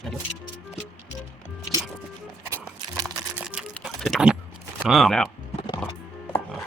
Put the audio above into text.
แล้ว